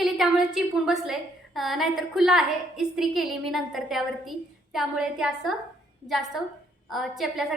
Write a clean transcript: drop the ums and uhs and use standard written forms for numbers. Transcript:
केली त्यामुळे चिपून बसले, नाहीतर खुला आहे. इस्त्री केली मी नंतर त्यावरती, त्यामुळे ते असं जास्त चेपल्यासारखं.